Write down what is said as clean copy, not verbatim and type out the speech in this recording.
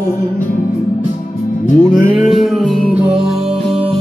Unelma.